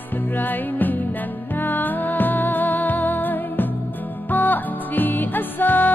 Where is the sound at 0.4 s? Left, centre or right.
Left.